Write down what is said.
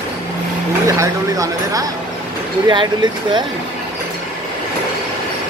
पूरी हाइड्रोलिक आने देना। पूरी हाइड्रोलिक तो है।